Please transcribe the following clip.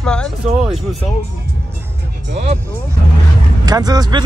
Mal an. So, ich muss saugen. Stopp. Kannst du das bitte?